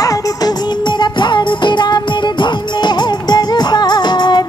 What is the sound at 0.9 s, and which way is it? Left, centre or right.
Music, left.